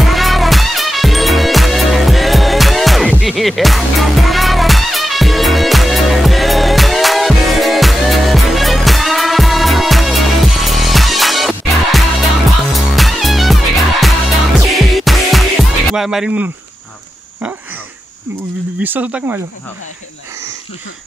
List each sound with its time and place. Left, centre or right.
0.0 s music: centre
18.8 s speech: centre